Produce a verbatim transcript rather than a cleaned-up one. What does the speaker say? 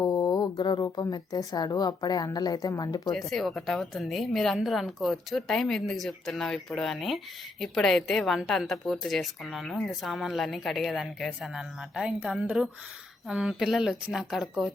ఉగ్ర రూపం ఎత్తేసాడు. అప్పుడే ఎండలు అయితే మండిపోతుంది. ఒకటి అవుతుంది. మీరు అందరూ అనుకోవచ్చు టైం ఎందుకు చెప్తున్నావు ఇప్పుడు అని. ఇప్పుడైతే వంట అంతా పూర్తి చేసుకున్నాను. ఇంకా సామాన్లు అన్నీ కడిగేదానికి వేసాను అనమాట. ఇంకా అందరూ పిల్లలు వచ్చి నాకు కడుక్కోవచ్చు.